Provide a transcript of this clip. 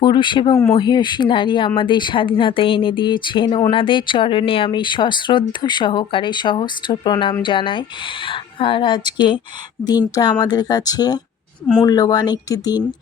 পুরুষ এবং মহীয়সী নারী আমাদের স্বাধীনতা এনে দিয়েছেন। ওনাদের চরণে আমি সশ্রদ্ধ সহকারে সহস্র প্রণাম জানাই। আর আজকে দিনটা আমাদের কাছে মূল্যবান একটি দিন।